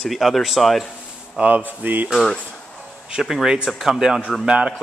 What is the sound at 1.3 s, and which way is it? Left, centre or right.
Speech, right.